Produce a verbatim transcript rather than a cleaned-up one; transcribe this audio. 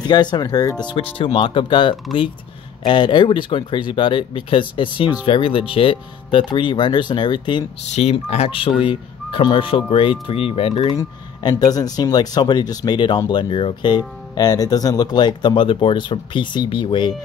If you guys haven't heard, the Switch two mock-up got leaked, and everybody's going crazy about it because it seems very legit. The three D renders and everything seem actually commercial grade three D rendering, and doesn't seem like somebody just made it on Blender, okay? And it doesn't look like the motherboard is from P C B Way.